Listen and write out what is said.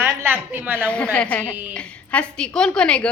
लागते मला उन्हाची. हसती. कोण कोण आहे ग?